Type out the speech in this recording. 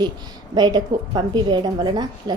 బయటకు పంపివేయడం వలన.